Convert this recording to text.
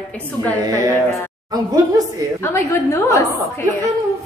Eh, sugal talaga. Ang good news is, Ah, my good news! You can